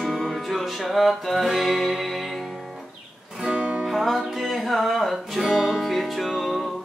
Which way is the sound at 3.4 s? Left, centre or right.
Right.